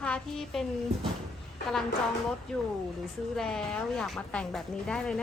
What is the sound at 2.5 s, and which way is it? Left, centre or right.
A woman's voice, centre.